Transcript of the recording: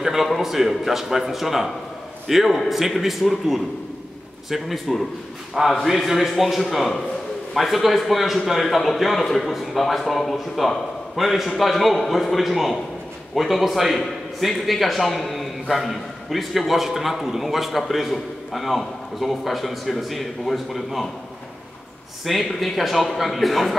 Que é melhor pra você, o que acho que vai funcionar. Eu sempre misturo tudo. Sempre misturo. Às vezes eu respondo chutando. Mas se eu tô respondendo chutando e ele tá bloqueando, eu falei, putz, não dá mais pra chutar. Quando ele chutar de novo, vou responder de mão. Ou então vou sair. Sempre tem que achar um caminho. Por isso que eu gosto de treinar tudo. Eu não gosto de ficar preso. Ah, não, eu só vou ficar chutando esquerda assim, eu vou responder. Não. Sempre tem que achar outro caminho. Não ficar